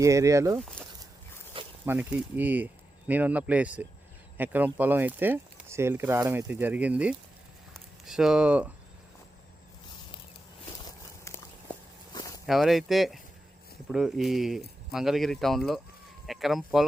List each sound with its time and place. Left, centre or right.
0.0 s speech: centre
1.8 s speech: centre
11.3 s walk: centre
12.1 s a sound: centre
12.5 s speech: centre